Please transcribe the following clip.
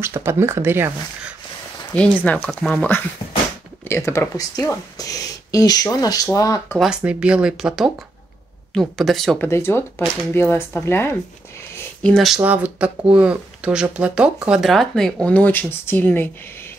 Что подмыха дырявая. Я не знаю, как мама это пропустила. И еще нашла классный белый платок. Ну, подо все подойдет, поэтому белый оставляем. И нашла вот такую тоже платок квадратный, он очень стильный.